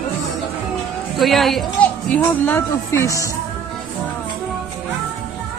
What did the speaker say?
Kuya, you have lot of fish.